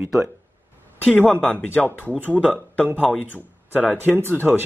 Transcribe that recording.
一对，替换版比较突出的灯泡一组，再来天字特效。